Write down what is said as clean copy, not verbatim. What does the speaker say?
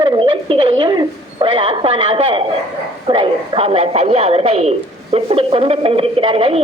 நிகழ்ச்சிகளையும் குரல் ஆசானாக குரல் காமராஜ் ஐயா அவர்கள் எப்படி கொண்டு சென்றிருக்கிறார்கள்.